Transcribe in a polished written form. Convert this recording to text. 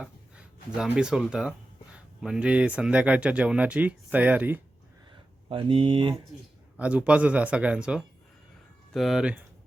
जांबी सोलता, म्हणजे संध्याकाळच्या जेवणाची तयारी. आणि आज उपासच आहे सगळ्यांचं. तर.